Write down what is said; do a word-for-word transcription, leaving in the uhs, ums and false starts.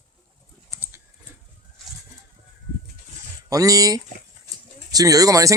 언니, 지금 여유가 많이 생.